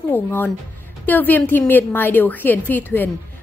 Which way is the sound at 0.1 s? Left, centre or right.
Left.